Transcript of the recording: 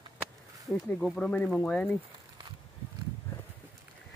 तो इसलिए गोप्रो मैंने मंगवाया नहीं।